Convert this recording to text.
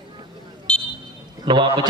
ᱱᱚᱣᱟ ᱢᱩᱪᱟᱹᱫ᱾